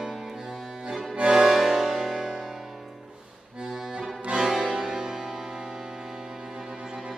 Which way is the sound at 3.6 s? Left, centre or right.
Centre.